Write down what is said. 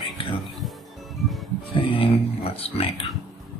Make a thing. Let's make.